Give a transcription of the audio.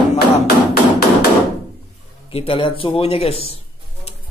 Malam. Kita lihat suhunya guys.